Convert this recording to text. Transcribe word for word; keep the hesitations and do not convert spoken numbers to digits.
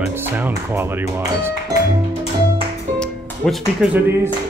Sound quality wise. What speakers are these?